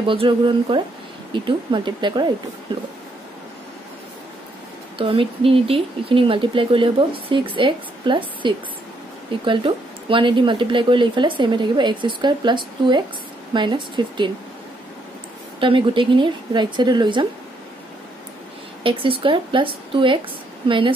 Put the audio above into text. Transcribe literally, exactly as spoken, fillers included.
বজ্ৰ গুণন কৰা, ইটো মাল্টিপ্লাই কৰা ইটো লগত। তো আমি তিনি দি এইখিনিক মাল্টিপ্লাই কৰিলে হ'ব six x plus six equal to one A the multiply কৰিলে ইফালে ছেমে থাকিব, x square plus two x minus fifteen। তো আমি গোটেইখিনি ৰাইট চাইডত লৈ যাম, x square plus two x minus।